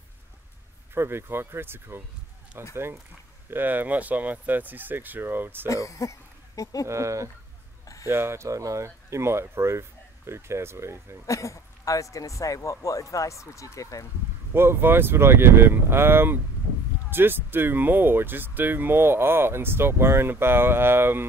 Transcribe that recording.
Probably quite critical, I think. Yeah, much like my 36-year-old self. Yeah, I don't know. He might approve. Who cares what he thinks? I was going to say, what advice would you give him? What advice would I give him? Just do more. Just do more art and stop worrying about.